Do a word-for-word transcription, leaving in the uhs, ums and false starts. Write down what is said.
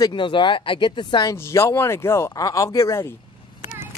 Signals, all right? I get the signs. Y'all want to go. I- I'll get ready.